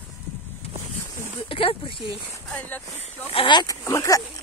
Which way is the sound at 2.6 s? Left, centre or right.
Left.